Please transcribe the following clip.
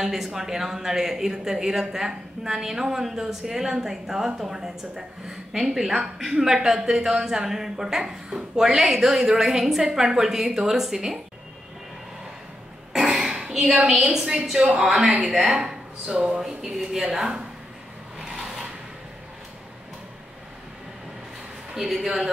Discount ಏನೋ ಒಂದು ಇರುತ್ತೆ. ನಾನೇನೋ ಒಂದು ಸೇಲ್ ಅಂತ ಇತ್ತು ಅವಾಗ ತೊಗೊಂಡೆ ಅನ್ಸುತ್ತೆ, ನೆನಪಿಲ್ಲ. ಬಟ್ 3700 ಕೊಟ್ಟೆ. ಒಳ್ಳೆ ಇದು. ಇದ್ರೊಳಗೆ ಹೆಂಗೆ ಸೆಟ್ ಮಾಡ್ಕೊಳ್ತೀನಿ ತೋರಿಸ್ತೀನಿ. ಈಗ main switch on ಆಗಿದೆ. ಸೊ ಇಲ್ಲಿದೆಯಲ್ಲ, ಈ ರೀತಿ ಒಂದು.